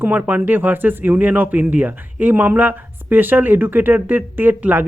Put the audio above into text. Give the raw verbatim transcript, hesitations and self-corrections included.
Kumar Pandey versus Union of India. এই মামলা special এডুকেটরদের TET লাগে।